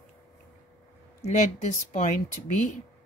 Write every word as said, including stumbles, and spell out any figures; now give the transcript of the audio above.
Let this point be.